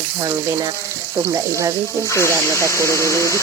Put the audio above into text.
ভাঙবে না। তোমরা এভাবেই কিন্তু রান্নাটা করে নেবে।